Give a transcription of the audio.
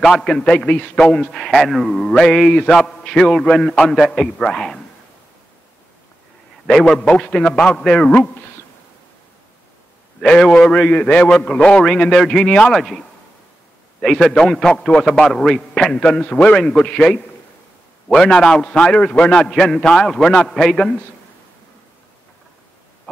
God can take these stones and raise up children unto Abraham. They were boasting about their roots. They were glorying in their genealogy. They said, don't talk to us about repentance. We're in good shape. We're not outsiders. We're not Gentiles. We're not pagans.